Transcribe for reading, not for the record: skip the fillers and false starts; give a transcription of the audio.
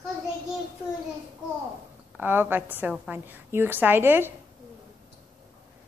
Because they give food in school. Oh, that's so fun. You excited?